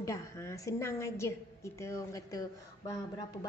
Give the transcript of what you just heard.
Mudah, senang aja. Kita orang kata berapa.